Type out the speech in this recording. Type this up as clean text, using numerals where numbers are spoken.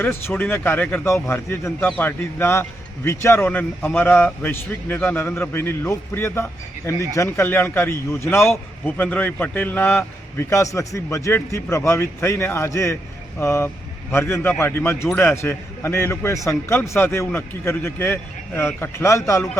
કોંગ્રેસ છોડીને કાર્યકર્તાઓ ભારતીય જનતા પાર્ટીના વિચારો અને અમારા વૈશ્વિક નેતા નરેન્દ્રભાઈની લોકપ્રિયતા, એમની જનકલ્યાણકારી યોજનાઓ, ભૂપેન્દ્રભાઈ પટેલના વિકાસલક્ષી બજેટથી પ્રભાવિત થઈને આજે ભારતીય જનતા પાર્ટીમાં જોડાયા છે અને એ લોકોએ સંકલ્પ સાથે એવું નક્કી કર્યું છે કે કઠલાલ તાલુકા.